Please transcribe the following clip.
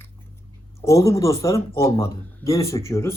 Oldu mu dostlarım? Olmadı. Geri söküyoruz.